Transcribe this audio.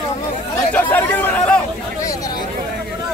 बच्चों सर्किल बना लो।